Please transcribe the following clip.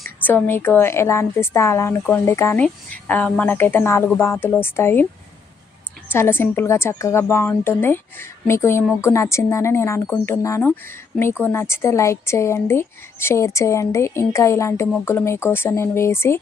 So మీకు ఎలా అనిపిస్తే అలా అనుకోండి, కానీ మనకైతే 4 బాతులు వస్తాయి. చాలా సింపుల్గా చక్కగా బాగుంటుంది. మీకు ఈ ముగ్గు నచ్చిందని నేను అనుకుంటున్నాను. మీకు నచ్చితే లైక్ చేయండి, షేర్ చేయండి. ఇంకా ఇలాంటి ముగ్గులు మీకోసం నేను వేసి.